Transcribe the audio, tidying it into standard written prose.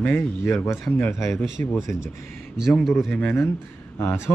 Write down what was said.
2열과 3열 사이도 15cm. 이 정도로 되면은